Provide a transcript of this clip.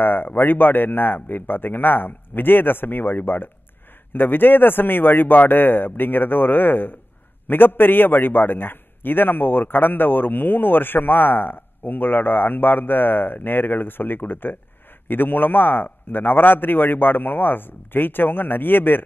வழிபாடு என்ன அப்படின்னு பார்த்தீங்கன்னா விஜயதசமி வழிபாடு. இந்த விஜயதசமி வழிபாடு அப்படிங்கிறது ஒரு மிகப்பெரிய வழிபாடுங்க. இதை நம்ம ஒரு கடந்த ஒரு 3 வருஷமாக உங்களோட அன்பார்ந்த நேயர்களுக்கு சொல்லி கொடுத்து இது மூலமாக இந்த நவராத்திரி வழிபாடு மூலமாக ஜெயித்தவங்க நிறைய பேர்.